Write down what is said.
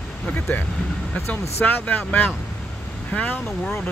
Look at that. That's on the side of that mountain. How in the world